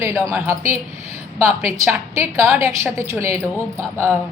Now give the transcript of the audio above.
এলো আমার হাতে। বাপরে, চারটে কার্ড একসাথে চলে এলো, ও বাবা।